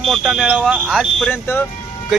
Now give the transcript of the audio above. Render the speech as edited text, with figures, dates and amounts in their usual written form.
मोठा मेळावा आजपर्यंत.